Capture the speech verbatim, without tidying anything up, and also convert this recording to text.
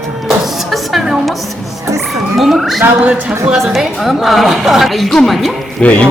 세상에, 어머 세상에. 뭐 먹고 나 오늘 자고 가도 돼? 아, 이것만요? 네.